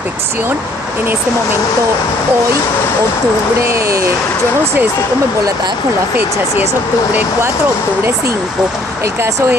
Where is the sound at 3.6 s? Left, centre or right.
Right.